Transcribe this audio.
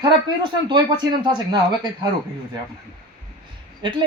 ખરાબ કર્યું છે ને તોય પછી એમ થશે કે ના, હવે કંઈક સારું કર્યું છે આપણે. એટલે.